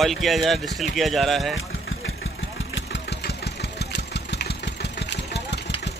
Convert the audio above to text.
Oil किया जा रहा है, डिस्टिल किया जा रहा है।